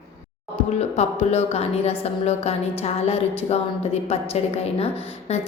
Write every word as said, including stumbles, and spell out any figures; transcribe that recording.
పప్పులో పప్పులో కానీ రసంలో కానీ చాలా రుచిగా ఉంటుంది పచ్చడికైనా.